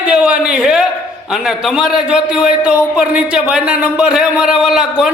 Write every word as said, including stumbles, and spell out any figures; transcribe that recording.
દેવાની છે. અને તમારે જોતી હોય તો ઉપર નીચે ભાઈના નંબર છે મારા વાલા. કોણ.